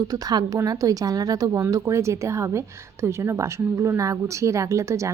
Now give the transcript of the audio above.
তো থাকবো না, তো ওই জানলাটা তো বন্ধ করে যেতে হবে, তো ওই জন্য বাসনগুলো না গুছিয়ে রাখলে তো।